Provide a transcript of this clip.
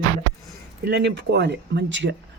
ఇలా నింపుకోవాలి మంచిగా.